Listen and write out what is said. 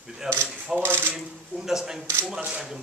Mit RWE VA gehen, um als ein